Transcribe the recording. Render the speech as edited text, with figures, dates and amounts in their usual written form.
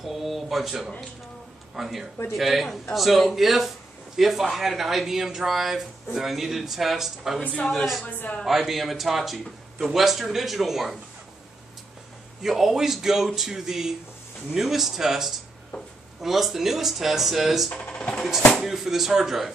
Whole bunch of them on here. Okay. So if I had an IBM drive that I needed to test, I would do this IBM Hitachi. The Western Digital one. You always go to the newest test, unless the newest test says it's too new for this hard drive.